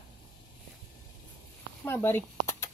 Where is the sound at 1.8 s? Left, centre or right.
Centre.